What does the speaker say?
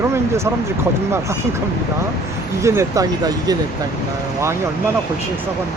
그러면 이제 사람들이 거짓말 하는 겁니다. 이게 내 땅이다, 이게 내 땅이다. 왕이 얼마나 골치를 썩었나.